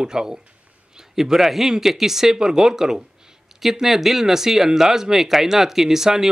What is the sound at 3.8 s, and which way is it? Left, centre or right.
Speech, centre.